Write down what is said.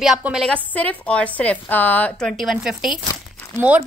भी आपको मिलेगा सिर्फ और सिर्फ 2150। मोर।